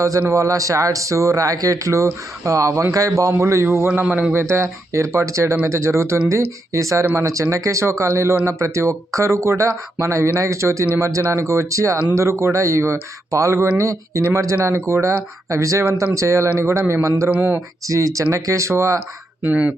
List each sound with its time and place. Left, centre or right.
0.0 s speech: right
3.8 s speech: right
4.3 s speech: right
15.4 s speech: right
17.3 s speech: right
17.8 s speech: right
19.4 s speech: right